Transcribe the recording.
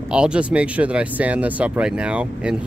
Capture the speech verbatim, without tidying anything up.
I'll just make sure that I sand this up right now and